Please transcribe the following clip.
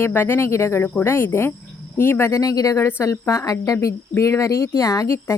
ಬದನೆ ಗಿಡಗಳು ಕೂಡ ಇದೆ. ಈ ಬದನೆ ಗಿಡಗಳು ಸ್ವಲ್ಪ ಅಡ್ಡ ಬೀಳುವ ರೀತಿ ಆಗಿತ್ತು.